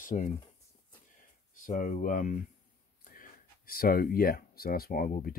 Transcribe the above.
Soon. So yeah, so that's what I will be